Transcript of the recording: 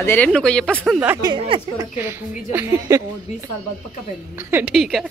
रेनू को ये पसंद आए। मैं इसको रखे रखूंगी, जब मैं और 20 साल बाद पक्का पहनूंगी। ठीक है।